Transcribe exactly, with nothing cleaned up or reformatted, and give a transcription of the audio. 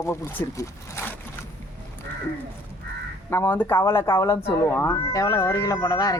ரொம்ப பிடிச்சிருக்கு. நம்ம வந்து கவலை கவலைன்னு சொல்லுவோம். எவ்வளோ? ஒரு கிலோ போடவா? அரை?